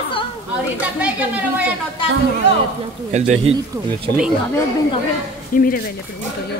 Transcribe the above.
Ahorita ya me lo voy anotando yo. El de Hit, el de Chelito. Venga a ver, venga a ver. Y mire, ve, le pregunto yo.